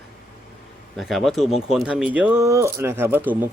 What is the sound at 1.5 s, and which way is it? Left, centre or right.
Speech, left.